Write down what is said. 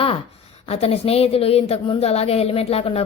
అతని స్నేహితులు ఇంతకు ముందు అలాగే హెల్మెట్ లేకుండా.